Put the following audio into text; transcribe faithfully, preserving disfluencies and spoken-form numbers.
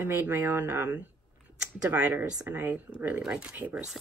I made my own um, dividers, and I really like the papers.